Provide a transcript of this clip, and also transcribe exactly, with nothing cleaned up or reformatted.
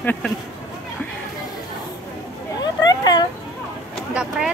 Eh, pretel. Enggak pretel.